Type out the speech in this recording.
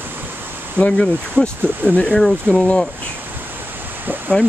And I'm going to twist it and the arrow's going to launch. I'm